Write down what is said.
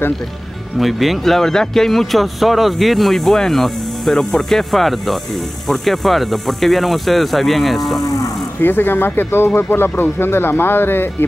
Muy bien, la verdad es que hay muchos Soros Gir muy buenos, pero ¿por qué Fardo? ¿Y por qué Fardo? ¿Por qué vieron ustedes a bien esto? Fíjese que más que todo fue por la producción de la madre y